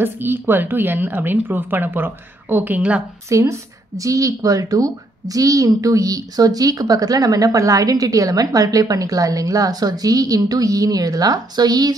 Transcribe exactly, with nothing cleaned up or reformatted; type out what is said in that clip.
Is equal to n அப்படின்னு prove பண்ண போகிறோம், ஓகேங்களா? Since G equal to G into E, so ஜிக்கு பக்கத்தில் நம்ம என்ன பண்ணலாம்? Identity element multiply பண்ணிக்கலாம் இல்லைங்களா? So G into இன்னு எழுதலாம். ஸோ இ.